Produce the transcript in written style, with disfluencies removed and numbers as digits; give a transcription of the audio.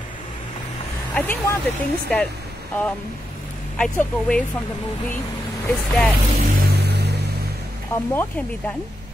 I think one of the things that I took away from the movie is that more can be done.